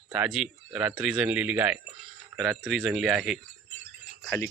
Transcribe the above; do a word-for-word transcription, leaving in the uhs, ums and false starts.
ताजी रात्री जनलेली गाय, रात्री जनली आहे. खाली.